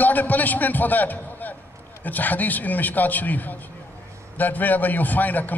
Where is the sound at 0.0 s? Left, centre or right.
Left.